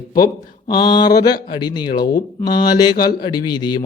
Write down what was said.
ഇപ്പം 6.5 അടി നീളവും 4.25 അടി വീതിയും.